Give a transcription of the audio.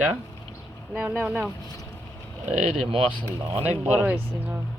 নাও নাও নাও। এই রে মাশাআল্লাহ, অনেক বড় হয়েছে। হ্যাঁ।